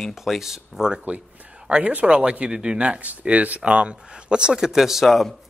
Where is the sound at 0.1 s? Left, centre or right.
Centre.